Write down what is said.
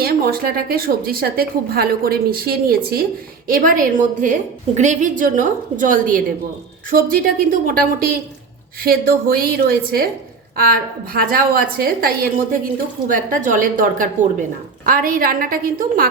মশলাটাকে সবজির সাথে খুব ভালো করে মিশিয়ে নিয়েছি। এবার এর মধ্যে গ্রেভির জন্য জল দিয়ে দেব। সবজিটা কিন্তু মোটামুটি সেদ্ধ হয়েই রয়েছে আর ভাজাও আছে, তাই এর মধ্যে কিন্তু খুব একটা জলের দরকার পড়বে না। আর এই রান্নাটা কিন্তু